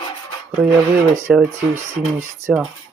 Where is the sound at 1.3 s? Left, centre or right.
Centre.